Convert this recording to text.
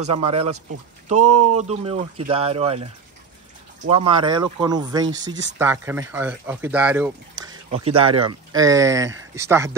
Amarelas por todo o meu orquidário, olha. O amarelo quando vem se destaca, né? Orquidário, Stardust.